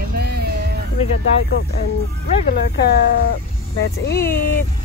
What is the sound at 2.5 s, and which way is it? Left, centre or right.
Speech, left.